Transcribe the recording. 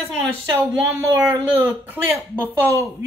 Just want to show one more little clip before,